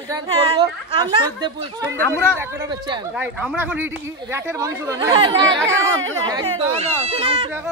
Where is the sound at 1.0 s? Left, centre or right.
Centre.